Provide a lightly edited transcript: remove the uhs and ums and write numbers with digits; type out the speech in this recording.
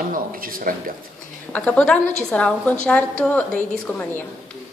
Chi ci sarà in piazza? A Capodanno ci sarà un concerto dei Discomania.